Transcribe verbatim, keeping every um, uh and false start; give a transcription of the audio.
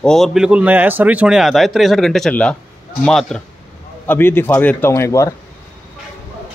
और बिल्कुल नया है, सर्विस होने आया था, तिरसठ घंटे चल रहा मात्र। अभी दिखवा भी देता हूँ एक बार।